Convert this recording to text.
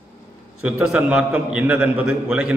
சுத்த சன்மார்க்கம் இன்னதென்பது உலகின்.